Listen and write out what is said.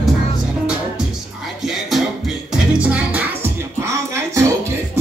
Out of focus, I can't help it. Every time I see a bomb, I choke it.